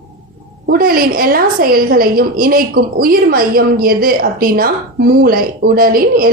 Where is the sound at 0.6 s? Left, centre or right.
Right.